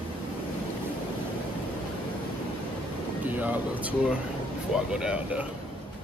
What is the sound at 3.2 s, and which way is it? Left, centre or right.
Speech, centre.